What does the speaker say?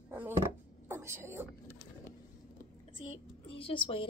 Let me show you. See, he's just waiting.